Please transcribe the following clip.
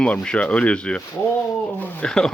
Varmış ha, öyle yazıyor. Oo.